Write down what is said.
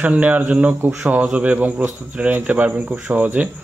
নেওয়ার জন্য খুব সহজ হবে এবং প্রস্তুতিটা নিতে পারবেন খুব সহজে।